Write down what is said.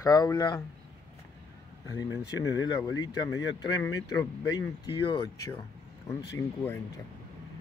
Jaula, las dimensiones de la bolita medía 3 metros 28 con 50.